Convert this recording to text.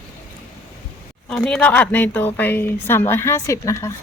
ตอนนี้เราอัดไนโตรไป 350 นะคะ